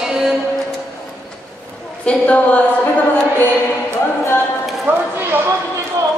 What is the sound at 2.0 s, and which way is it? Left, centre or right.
Speech, centre.